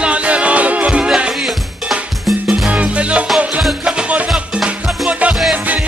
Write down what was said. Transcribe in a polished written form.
Down there and all the brothers down here. A little more, a couple more knuckleheads get.